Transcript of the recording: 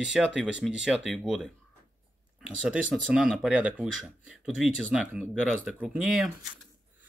70-е, 80-е годы. Соответственно, цена на порядок выше. Тут, видите, знак гораздо крупнее.